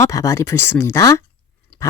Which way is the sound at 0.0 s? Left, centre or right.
Centre.